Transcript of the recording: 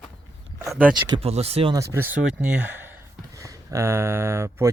Датчики полоси у нас присутні.